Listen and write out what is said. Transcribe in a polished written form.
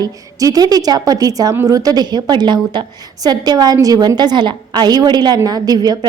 जिथे तिच्या पतीचा मृतदेह पडला होता. सत्यवान जिवंत झाला. आई वडिलांना दिव्य.